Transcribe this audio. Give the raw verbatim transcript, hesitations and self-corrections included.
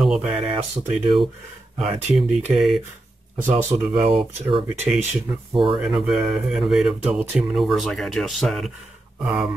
Hella badass that they do. Uh, T M D K has also developed a reputation for innov- innovative double team maneuvers, like I just said. Um,